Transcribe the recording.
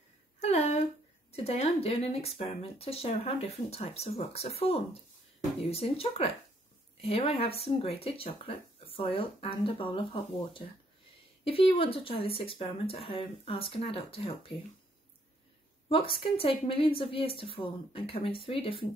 Hello! Today I'm doing an experiment to show how different types of rocks are formed using chocolate. Here I have some grated chocolate, foil and a bowl of hot water. If you want to try this experiment at home, ask an adult to help you. Rocks can take millions of years to form and come in three different